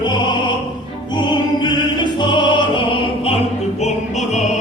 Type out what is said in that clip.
국민의 사랑 한뜻 본받아.